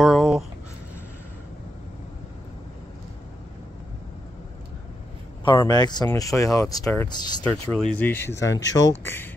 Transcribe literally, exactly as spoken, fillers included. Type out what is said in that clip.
Power Max. I'm going to show you how it starts. It starts real easy. She's on choke.